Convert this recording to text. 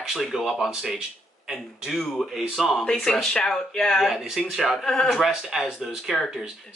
Actually go up on stage and do a song. They sing Shout, yeah. Yeah, they sing Shout dressed as those characters.